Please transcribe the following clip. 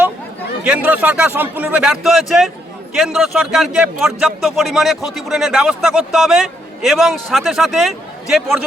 কেন্দ্র সরকার সম্পূর্ণরূপে ব্যর্থ হয়েছে। কেন্দ্র সরকারকে পর্যাপ্ত পরিমাণে ক্ষতিপূরণের ব্যবস্থা করতে হবে এবং সাথে সাথে যে।